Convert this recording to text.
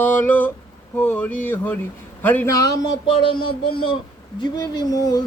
বলো হরি হরি। হরি নাম পরম ব্রহ্ম জীবেরই মূল।